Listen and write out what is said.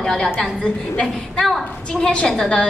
聊聊这样子。对，那我今天选择的。